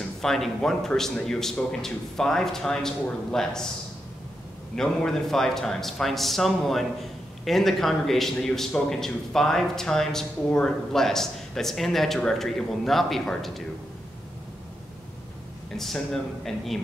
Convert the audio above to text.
And finding one person that you have spoken to 5 times or less. No more than 5 times. Find someone in the congregation that you have spoken to 5 times or less that's in that directory. It will not be hard to do. And send them an email.